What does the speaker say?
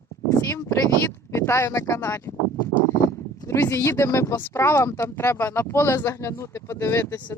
Всім привіт! Вітаю на каналі. Друзі, їдемо ми по справам, там треба на поле заглянути, подивитися.